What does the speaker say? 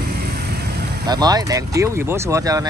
Đời mới, đèn chiếu gì búa xua hết trơn.